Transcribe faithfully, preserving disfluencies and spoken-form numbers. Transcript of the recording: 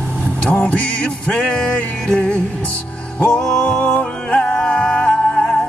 Don't be afraid, it's alright.